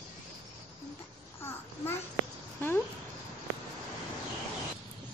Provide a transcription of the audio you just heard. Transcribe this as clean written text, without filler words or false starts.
ออกไหม หืม